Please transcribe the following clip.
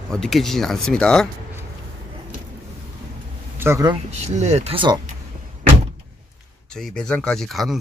느껴지진 않습니다. 자, 그럼 실내에 타서 저희 매장까지 가는